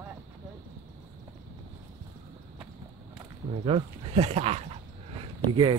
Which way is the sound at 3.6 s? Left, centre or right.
Right.